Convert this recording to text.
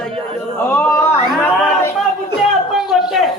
ஓ, அம்மா. அம்மா புட்டே, அப்பன் கொட்டை.